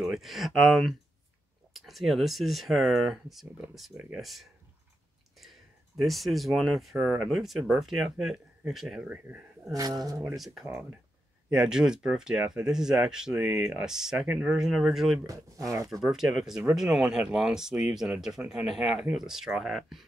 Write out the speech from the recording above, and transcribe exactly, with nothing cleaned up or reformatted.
Julie. Um, so yeah, this is her. Let's see, we'll go this way, I guess. This is one of her, I believe it's her birthday outfit. Actually, I have it right here. Uh, what is it called? Yeah, Julie's birthday outfit. This is actually a second version of her Julie, uh, her birthday outfit, because the original one had long sleeves and a different kind of hat. I think it was a straw hat.